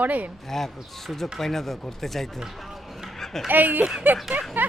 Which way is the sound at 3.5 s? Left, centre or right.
Right.